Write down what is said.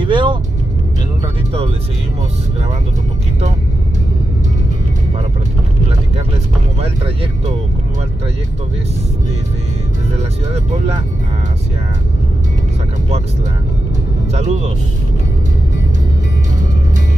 Video. En un ratito le seguimos grabando otro poquito para platicarles cómo va el trayecto, desde la ciudad de Puebla hacia Zacapoaxtla. Saludos.